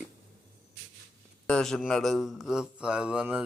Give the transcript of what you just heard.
Ration കടകൾക്ക് സാധാരണ.